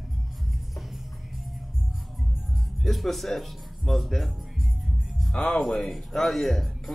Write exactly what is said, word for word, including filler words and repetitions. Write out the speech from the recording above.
It's perception, most definitely. Always. Oh yeah.